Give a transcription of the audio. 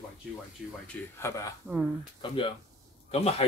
圍住圍住圍住，係咪啊？嗯。咁樣，咁啊係。